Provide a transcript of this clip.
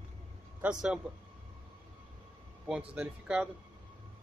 Caçampa, pontes danificadas.